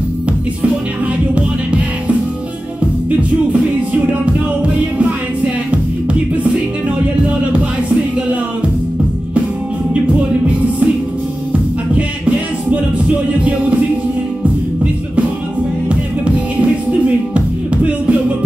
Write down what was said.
It's funny how you wanna act. The truth is you don't know where your mind's at. Keep it singing all your lullabies, sing along. You're putting me to sleep. I can't dance, but I'm sure your girl will teach me. This will from my granddad repeating history. Build your